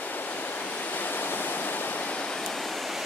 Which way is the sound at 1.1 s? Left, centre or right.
Left.